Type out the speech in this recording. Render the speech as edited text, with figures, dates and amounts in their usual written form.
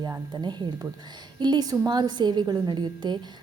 ಅಂತಲೇ ಹೇಳ್ಬೋದು. ಇಲ್ಲಿ ಸುಮಾರು ಸೇವೆಗಳು ನಡೆಯುತ್ತೆ.